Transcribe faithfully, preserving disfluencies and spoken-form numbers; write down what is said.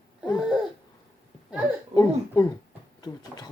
어휴, 어휴, 어휴. 저, 저, 잠깐.